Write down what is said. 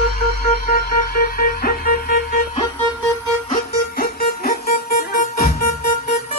(no speech)